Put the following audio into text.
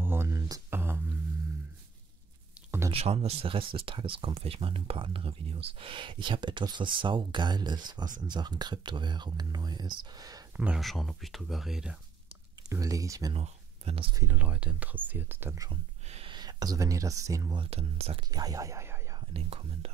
Und dann schauen, was der Rest des Tages kommt. Vielleicht machen ein paar andere Videos. Ich habe etwas, was saugeil ist, was in Sachen Kryptowährungen neu ist. Mal schauen, ob ich drüber rede. Überlege ich mir noch, wenn das viele Leute interessiert, dann schon. Also wenn ihr das sehen wollt, dann sagt ja, ja, ja, ja, ja in den Kommentaren.